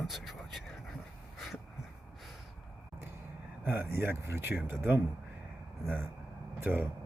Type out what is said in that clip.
Wodzie. A jak wróciłem do domu, to